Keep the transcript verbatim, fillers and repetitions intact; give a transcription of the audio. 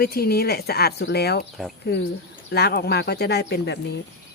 วิธีนี้แหละสะอาดสุดแล้ว ครับ คือล้างออกมาก็จะได้เป็นแบบนี้